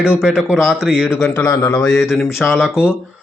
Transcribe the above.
నాయుడుపేటకు రాత్రి 7 గంటల 45 నిమిషాలకు.